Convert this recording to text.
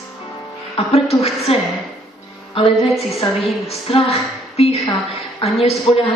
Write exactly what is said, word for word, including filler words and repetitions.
A preto chcem, ale veci sa vyhyn strach, pýcha a nespoľahlivosť.